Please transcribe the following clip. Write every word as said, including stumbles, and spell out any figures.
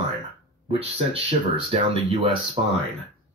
Which sent shivers down the U S spine.